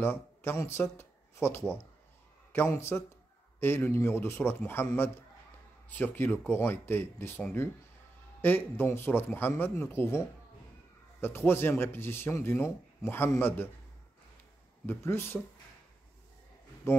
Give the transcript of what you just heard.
À 47 fois 3. 47 est le numéro de Surat Muhammad sur qui le Coran était descendu. Et dans Surat Muhammad, nous trouvons la troisième répétition du nom Muhammad. De plus, dans